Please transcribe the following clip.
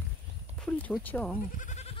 풀이 좋죠.